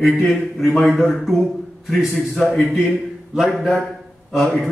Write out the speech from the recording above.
18, remainder 2, 3 6 are 18, like that it